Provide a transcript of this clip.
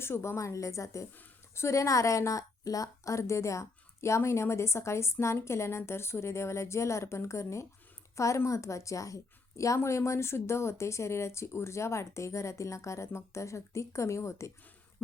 शुभ मानले जाते. सूर्यनारायणाला अर्घ्य द्या. या महिन्यामध्ये सकाळी स्नान केल्यानंतर सूर्यदेवाला जल अर्पण करणे फार महत्त्वाचे आहे. यामुळे मन शुद्ध होते, शरीराची ऊर्जा वाढते, घरातील नकारात्मकता शक्ती कमी होते.